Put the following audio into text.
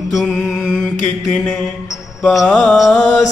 तुम कितने पास।